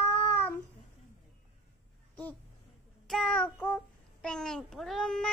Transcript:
Kita aku pengen ke rumah.